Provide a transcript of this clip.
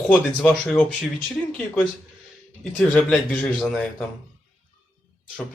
Уходить з вашої общої вечеринки якось, і ти вже, блядь, біжиш за нею там. Щоб